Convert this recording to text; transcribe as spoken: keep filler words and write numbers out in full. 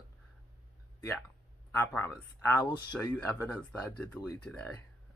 Yeah, I promise. I will show you evidence that I did the weave today.